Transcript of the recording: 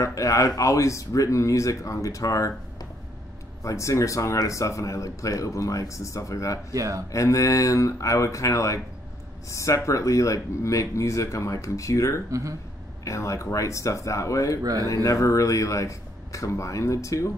I'd always written music on guitar, like singer-songwriter stuff, and I like play at open mics and stuff like that. Yeah. And then I would kind of like separately like make music on my computer and like write stuff that way. Right. And I never really like combined the two.